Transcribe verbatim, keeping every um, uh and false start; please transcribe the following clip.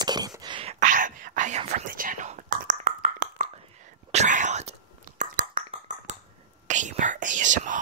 Kidding. I, I am from the channel Tryhard Gamer A S M R.